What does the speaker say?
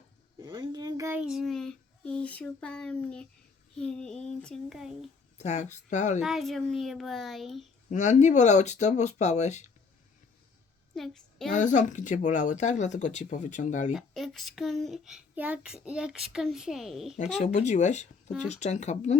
Wyciągali mnie i słupali mnie i ciągali. Tak, spali. Bardzo mnie boleli. No nie bolało ci to, bo spałeś. Ale ząbki cię bolały, tak? Dlatego ci powyciągali. Jak skończyli. Jak się obudziłeś, to cię szczęka. No.